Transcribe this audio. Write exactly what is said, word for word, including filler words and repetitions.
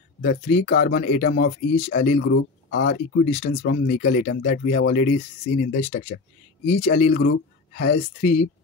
The three carbon atom of each allyl group are equidistant from nickel atom that we have already seen in the structure. Each allyl group has three.